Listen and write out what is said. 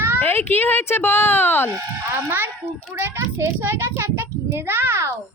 এই কি হয়েছে বল? আমার কুরকুরেটা শেষ হয়ে গেছে, একটা কিনে দাও।